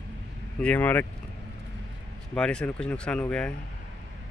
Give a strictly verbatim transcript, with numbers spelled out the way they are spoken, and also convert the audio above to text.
ये हमारा बारिश से कुछ नुकसान हो गया है।